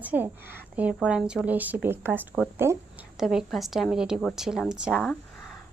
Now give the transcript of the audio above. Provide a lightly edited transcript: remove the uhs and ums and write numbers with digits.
আছে। তো এরপর আমি চলে এসেছি ব্রেকফাস্ট করতে। তো ব্রেকফাস্টে আমি রেডি করছিলাম চা।